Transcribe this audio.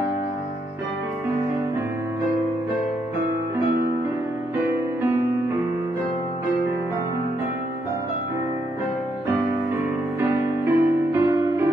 (no speech)